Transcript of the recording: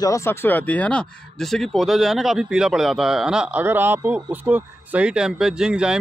ज़्यादा सख्त हो जाती है ना, जिससे कि पौधा जो है ना काफ़ी पीला पड़ जाता है ना। अगर आप उसको सही टाइम पे जिंक जाइम।